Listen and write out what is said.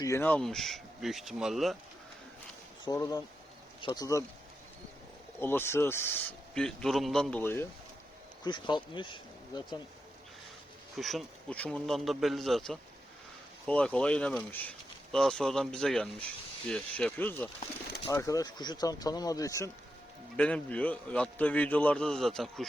Yeni almış büyük ihtimalle. Sonradan çatıda olası bir durumdan dolayı kuş kalkmış. Zaten kuşun uçumundan da belli zaten. Kolay kolay inememiş. Daha sonradan bize gelmiş diye şey yapıyoruz da. Arkadaş kuşu tam tanımadığı için benim diyor. Attığı videolarda da zaten kuş.